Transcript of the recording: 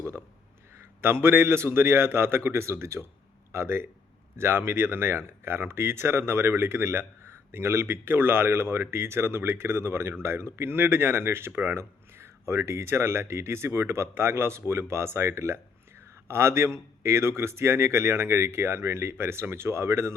സ്വാഗതം. തമ്പുനയിലെ സുന്ദരിയായ താത്തക്കുട്ടിയെ ശ്രദ്ധിച്ചോ? അതെ, ജാമിതിയ തന്നെയാണ്. കാരണം ടീച്ചർ എന്നവരെ വിളിക്കുന്നില്ല. നിങ്ങളിൽ മിക്കുള്ള ആളുകളും അവരെ ടീച്ചർ എന്ന് വിളിക്കരുതെന്ന് പറഞ്ഞിട്ടുണ്ടായിരുന്നു. പിന്നീട് ഞാൻ അന്വേഷിച്ചപ്പോഴാണ് അവർ ടീച്ചറല്ല, TTC പോയിട്ട് 10ാം ക്ലാസ് പോലും പാസ്സായിട്ടില്ല. ആദ്യം ഏതോ ക്രിസ്ത്യാനിയെ കല്യാണം കഴിക്കാൻ വേണ്ടി പരിശ്രമിച്ചു. അവിടെ നിന്ന്.